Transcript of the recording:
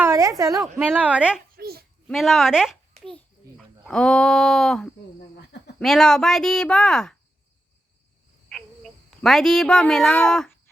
เด้จ้ะลูกแม่หล่อเด้ แม่หล่อเด้ โอ้ แม่หล่อบายดีบ่ บายดีบ่แม่หล่อ